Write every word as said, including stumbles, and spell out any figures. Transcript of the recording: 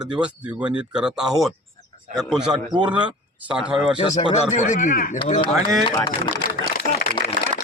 दिवस द्विगुणित करत आहोत. एकोणसाठ पूर्ण, साठाव्या वर्षात पदार्पण आणि.